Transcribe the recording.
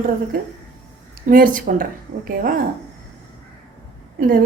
சொல்கிறதுக்கு முயற்சி பண்ணுறேன். ஓகேவா? இந்த.